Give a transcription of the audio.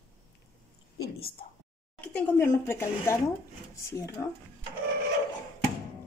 Y listo. Aquí tengo mi horno precalentado. Cierro.